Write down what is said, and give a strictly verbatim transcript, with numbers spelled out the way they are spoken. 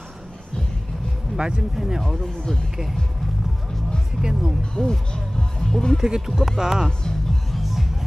맞은편에 얼음으로 이렇게 새겨놓은. 오, 얼음 되게 두껍다.